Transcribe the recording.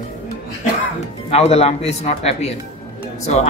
Now the lump is not appearing. So